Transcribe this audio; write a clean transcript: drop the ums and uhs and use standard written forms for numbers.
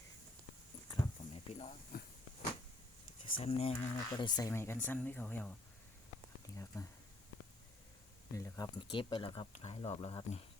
ครับพ่อแม่พี่น้อง จะสั้นแน่นะครับ ก็ได้ใส่ไม้กันสั่นไว้เขาแล้ว นี่ครับ นี่แหละครับ เก็บไปแล้วครับ หลายรอบแล้วครับนี่